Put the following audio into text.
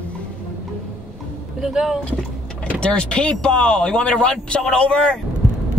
We could go. There's people. You want me to run someone over?